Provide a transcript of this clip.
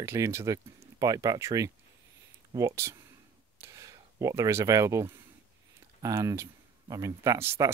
Directly into the bike battery what there is available, and I mean that's